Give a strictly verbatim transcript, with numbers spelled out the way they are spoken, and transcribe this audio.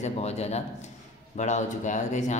बहुत ज़्यादा बड़ा हो चुका है। और गाइस यहाँ।